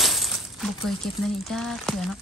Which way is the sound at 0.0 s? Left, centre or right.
Centre.